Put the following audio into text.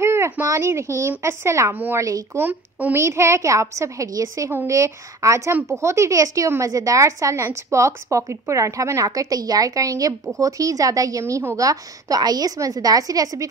बिस्मिल्लाहिर्रहमानिर्रहीम। अस्सलामुअलैकुम। उम्मीद है कि आप सब खैरियत से होंगे। आज हम बहुत ही टेस्टी और मज़ेदार सा lunch box pocket paratha बनाकर तैयार करेंगे। बहुत ही ज़्यादा यमी होगा। तो आइए इस मज़ेदार सी रेसिपी।